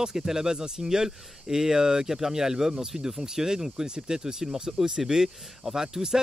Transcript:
Qui était à la base un single et qui a permis à l'album ensuite de fonctionner. Donc vous connaissez peut-être aussi le morceau OCB. Enfin tout ça.